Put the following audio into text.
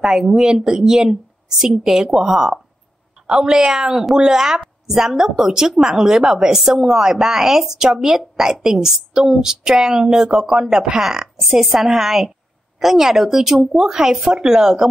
Tài nguyên tự nhiên, sinh kế của họ. Ông Leang Bunleap, giám đốc tổ chức mạng lưới bảo vệ sông ngòi 3S cho biết tại tỉnh Stung Treng, nơi có con đập hạ Sesan 2, các nhà đầu tư Trung Quốc hay phớt lờ các